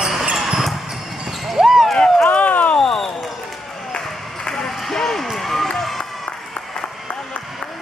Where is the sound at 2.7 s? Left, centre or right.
Centre.